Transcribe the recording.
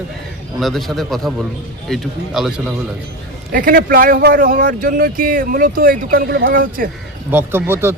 ওনাদের সাথে কথা বলবো, এইটুকুই আলোচনা হলো আজকে। এখানে ফ্লাইওভার হওয়ার জন্য কি মূলত এই দোকানগুলো ভাঙা হচ্ছে? বক্তব্য তো।